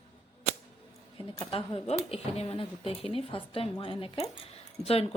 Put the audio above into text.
এইখিনি কাটা হৈ গ'ল। এইখিনি মানে গোটেইখিনি ফাৰ্ষ্ট টাইম মই এনেকৈ জইন।